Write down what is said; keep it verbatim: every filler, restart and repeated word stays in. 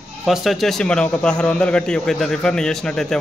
First వచ్చేసి మనం ఒక పదహారు వందలు కట్టి ఒక ఇద్దరు రిఫర్ని చేసినట్టయితే.